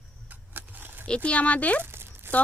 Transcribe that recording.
এটি আমাদের।